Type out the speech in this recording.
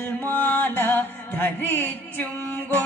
മാല ധരിച്ചും.